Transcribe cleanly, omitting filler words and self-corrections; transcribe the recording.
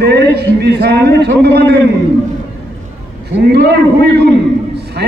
준비사항을 점검하는 궁궐 호위군.